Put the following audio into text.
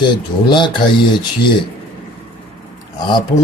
ઝોલા ખાઈએ છીએ. આપણું.